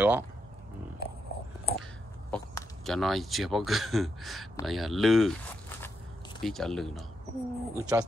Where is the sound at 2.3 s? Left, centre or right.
Centre.